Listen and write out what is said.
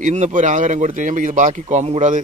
ഇന്നിപ്പോൾ ഒരു ആഹാരം കൊടുത്തു കഴിയുമ്പോൾ ഇത് ബാക്കി കോമ്പും കൂടെ അത്.